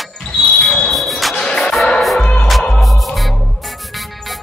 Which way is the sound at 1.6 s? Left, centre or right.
Centre.